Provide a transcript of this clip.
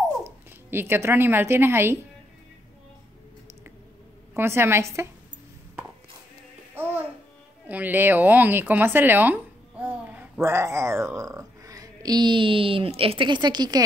¿Y qué otro animal tienes ahí? ¿Cómo se llama este? Un león. ¿Y cómo hace el león? ¿Y este que está aquí qué